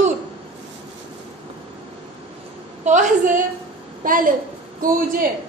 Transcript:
فائزه؟ بله. گوجه.